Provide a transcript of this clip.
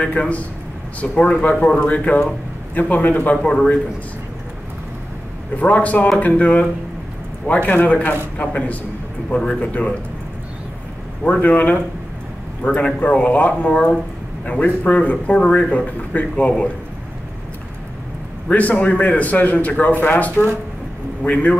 Ricans, supported by Puerto Rico, implemented by Puerto Ricans. If RockSolid can do it, why can't other companies in Puerto Rico do it? We're doing it. We're going to grow a lot more, and we've proved that Puerto Rico can compete globally. Recently, we made a decision to grow faster. We knew